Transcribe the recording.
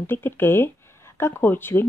Tích thiết kế. Các hồ chứa.